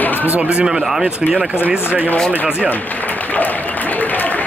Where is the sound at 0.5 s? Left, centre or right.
Right.